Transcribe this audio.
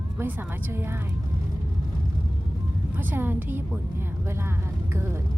ไม่สามารถช่วยได้ เพราะฉะนั้นที่ญี่ปุ่นเนี่ยเวลาเกิด